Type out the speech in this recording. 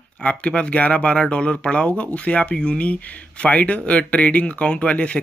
आपके पास 11-12 डॉलर पड़ा होगा, उसे आप unified trading account वाले।